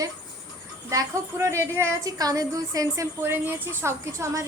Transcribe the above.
দেখো পুরো রেডি হয়ে আছি, কানের দুল সেম সেম পরে নিয়েছি, সব কিছু আমার।